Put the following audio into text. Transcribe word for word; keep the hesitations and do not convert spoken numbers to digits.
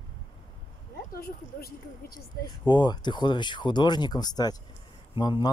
Я тоже художником хочу стать. О, ты хочешь художником стать?